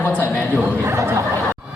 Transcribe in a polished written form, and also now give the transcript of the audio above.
คนใส่แมสอยู่โอเคเข้าใจ